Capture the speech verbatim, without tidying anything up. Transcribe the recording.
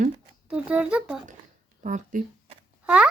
Durdurdu mu? Bantlayıp. Ha?